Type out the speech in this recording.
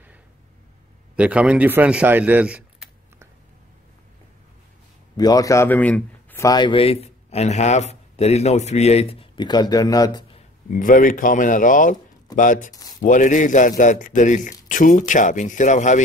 They come in different sizes. We also have them in 5/8 and half. There is no 3/8 because they're not very common at all. But what it is is that there is two cap. Instead of having